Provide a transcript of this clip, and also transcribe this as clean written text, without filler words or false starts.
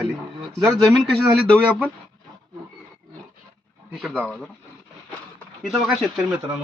जर जमीन कशी झाली दवई आपण इकडे जावा जरा. इथं बघा शेतकरी मित्रांनो.